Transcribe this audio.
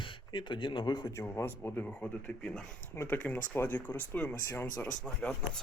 І тоді на виході у вас буде виходити піна. Ми таким на складі користуємося, я вам зараз наглядно це.